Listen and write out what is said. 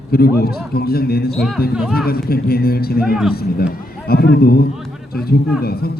그리고 경기장 내는 절대 그만 세 가지 캠페인을 진행하고 있습니다. 앞으로도 저희 족구가